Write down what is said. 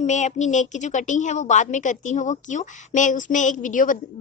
मैं अपनी नेक की जो कटिंग है वो बाद में करती हूँ। वो क्यों, मैं उसमें एक वीडियो।